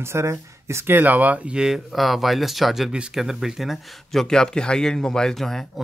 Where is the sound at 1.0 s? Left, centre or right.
Right.